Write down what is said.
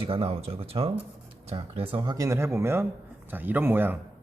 가 나오죠. 그쵸? 자, 그래서 확인을 해보면, 자, 이런 모양.